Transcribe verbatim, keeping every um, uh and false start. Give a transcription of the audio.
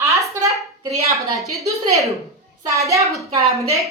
Asked क्रियापदाचे दुसरे रूप. साध्या भूतकाळामध्ये.